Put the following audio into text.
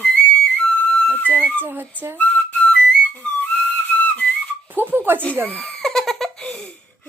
হচ্ছে হচ্ছে হচ্ছে। ফুফু করছিস কেন?